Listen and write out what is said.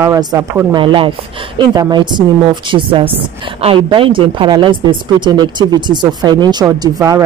Upon my life in the mighty name of Jesus. I bind and paralyze the spirit and activities of financial devourer.